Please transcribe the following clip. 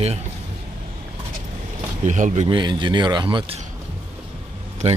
He helping me, Engineer Ahmed. Thank.